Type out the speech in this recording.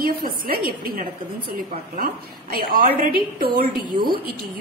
டிஎஃப்எஸ்ல எப்படி நடக்குதுன்னு சொல்லி பார்க்கலாம். I already told you it.